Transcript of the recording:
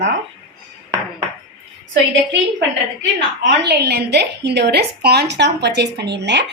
So இதை clean பண்ணுறதுக்கு நான் ஆன்லைன்லேருந்து இந்த ஒரு ஸ்பாஞ்ச் தான் பர்ச்சேஸ் பண்ணியிருந்தேன்.